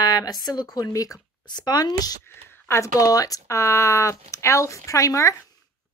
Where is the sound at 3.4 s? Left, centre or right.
Left.